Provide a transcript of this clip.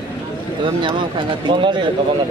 ᱛᱚᱵᱮᱢ ᱧᱟᱢᱟ ᱵᱟᱠᱷᱟᱱ ᱵᱟᱝᱜᱟᱞᱤ ᱞᱮᱠᱟ, ᱵᱟᱝᱜᱟᱞᱤ᱾